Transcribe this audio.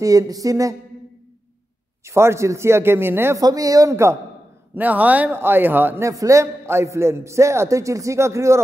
Si ne? Çfarë cilësia kemi ne, fëmija jonë ka. Ne hajmë, ai ha, ne flem, ai flen. Pse? Atë cilësi ka krijuar.